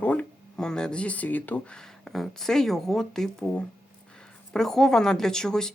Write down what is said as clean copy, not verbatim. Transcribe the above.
Король монет зі світу. Це його, типу, прихована для чогось.